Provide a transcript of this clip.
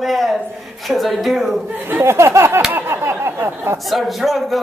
Man, because I do. So drug.